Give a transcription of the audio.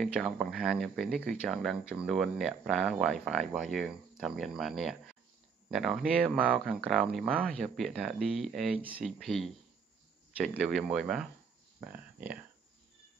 យើងចង់បង្ហាញនៅពេលនេះគឺចង់ដឹងចំនួនអ្នកប្រើ Wi-Fi របស់យើងថាមានប៉ុន្មានអ្នក។ អ្នកនរគ្នាមកខាងក្រោមនេះមកយកពាក្យថា DHCP ចុចលើវាមួយមកបាទនេះ។